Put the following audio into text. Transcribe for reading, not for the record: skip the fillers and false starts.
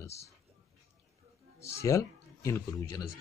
Cell inclusions.